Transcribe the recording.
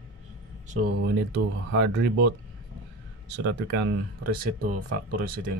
So we need to hard reboot so that we can reset to factory setting.